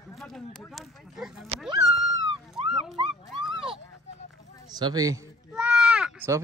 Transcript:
Sophie. Sophie.